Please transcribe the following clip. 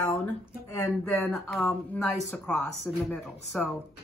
Down and then nice across in the middle. So.